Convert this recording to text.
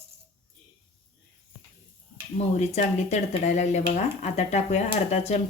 मोहरी चांगली तडतडायला लागली बघा. आता टाकूया अर्धा चमचा.